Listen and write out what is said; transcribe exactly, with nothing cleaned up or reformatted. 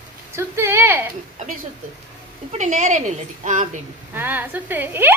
சுத்து. அப்படியே சுத்து. இப்படி நேரே நில்லடி. ஆ, அப்படி. ஆ, சுத்து.